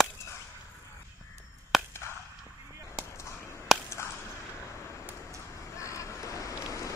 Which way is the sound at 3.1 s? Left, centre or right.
Left.